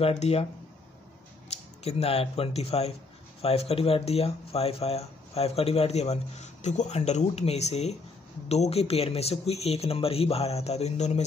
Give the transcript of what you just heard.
Divide दिया कितना आया 25, 5 का डिवाइड दिया 5 आया, 5 का डिवाइड दिया 1। देखो अंडर रूट में से दो के पेयर में से कोई एक नंबर ही बाहर आता है, तो इन दोनों में।